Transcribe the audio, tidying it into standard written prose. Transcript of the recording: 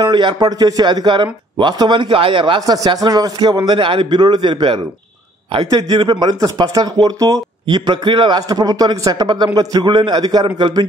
ఏర్పాటు చేసే అధికారం వాస్తవానికి ఆయా రాష్ట్ర శాసన వ్యవస్థకే ఉందని ఆయన బిల్లులో తెలిపారు. అయితే దీనిపై మరింత స్పష్టత కోరుతూ ఈ ప్రక్రియలో రాష్ట్ర ప్రభుత్వానికి చట్టబద్ధంగా తిరుగులేని అధికారం కల్పించి.